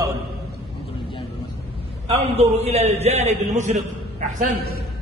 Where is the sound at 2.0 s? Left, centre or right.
Right.